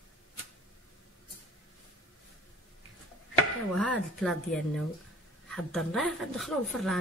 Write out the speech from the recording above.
ايوا هاد ال plat ديالنا حضرناه، غندخلوه الفران.